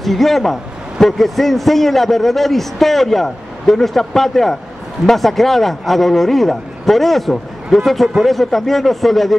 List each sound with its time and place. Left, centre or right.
0.0 s a man's voice: centre